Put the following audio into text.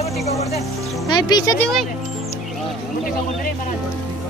Ay, pisa di, uy.